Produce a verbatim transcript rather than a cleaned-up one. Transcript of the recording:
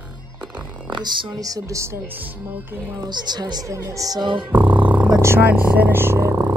The Sonisub just started smoking while I was testing it, so I'm gonna try and finish it.